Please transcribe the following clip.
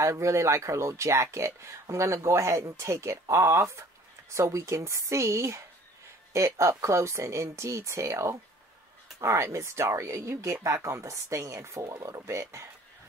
I really like her little jacket. I'm going to go ahead and take it off so we can see it up close and in detail. All right, Miss Daria, you get back on the stand for a little bit.